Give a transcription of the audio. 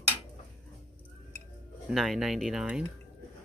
$9.99.